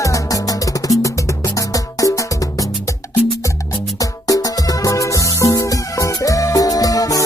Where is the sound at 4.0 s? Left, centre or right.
Left.